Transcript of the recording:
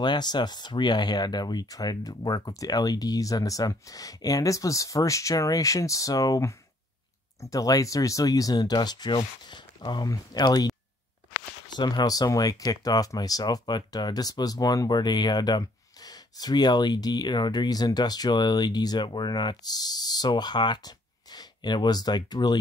Last F3 I had that we tried to work with the LEDs on this, and this was first generation, so the lights are still using industrial LED. Somehow, some way kicked off myself, but this was one where they had three LED, you know, they're using industrial LEDs that were not so hot, and it was like really